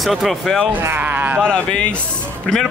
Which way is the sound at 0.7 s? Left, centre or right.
Right.